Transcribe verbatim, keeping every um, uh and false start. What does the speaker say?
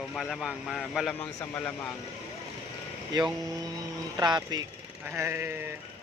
Malamang, ma- malamang sa malamang yung traffic ay.